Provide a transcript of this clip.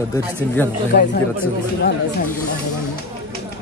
दर्शन घेणार आहे मंदिराचं.